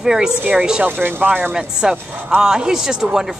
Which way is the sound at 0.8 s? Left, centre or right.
Right.